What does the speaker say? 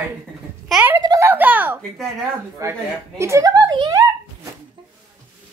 Hey, where'd the balloon go? Pick that up. Right there. You took up all the air?